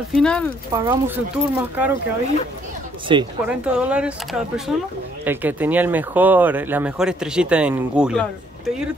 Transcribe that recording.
Al final pagamos el tour más caro que había. Sí. $40 cada persona. El que tenía la mejor estrellita en Google. Claro, de ir.